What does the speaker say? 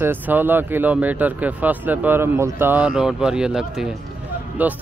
से 16 किलोमीटर के फासले पर मुल्तान रोड पर ये लगती है। दोस्तों।